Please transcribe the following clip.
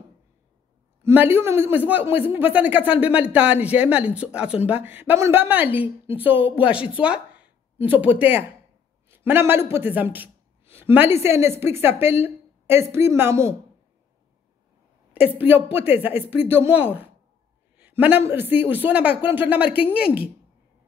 Mali yo Mwezi Mungu pasani katsani be mali tani, je mali atsonba. Ba munba mali, ntso bwa shitswa, ntso potea. Mana mali upoteza mtru. Mali, c'est un esprit qui s'appelle esprit Mammon. Esprit ya upoteza, esprit de mort. Mana si, usona mba kula mtru ana marke nyengi.